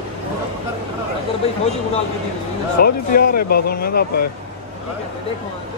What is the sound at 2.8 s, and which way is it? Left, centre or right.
Speech, left.